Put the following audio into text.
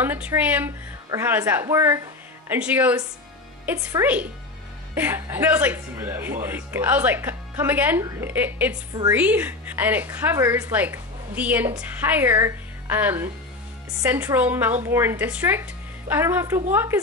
On the tram, or how does that work? And she goes, it's free. And I was like, somewhere that was. I was like, come again? It's free? And it covers like the entire central Melbourne district. I don't have to walk as